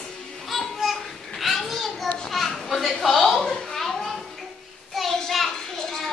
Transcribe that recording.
I need to go back. Was it cold? I went go back to.